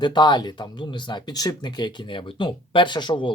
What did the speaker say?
Деталі, там, ну не знаю, підшипники які-небудь. Ну, перше, що в голову.